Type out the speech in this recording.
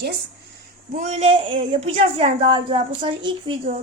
Böyle yapacağız yani daha videolar. Bu sadece ilk video.